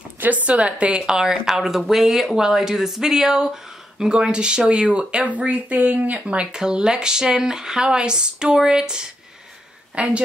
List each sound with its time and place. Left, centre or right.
0.2 s a woman's voice: right
1.0 s a woman's voice: centre
9.9 s a woman's voice: right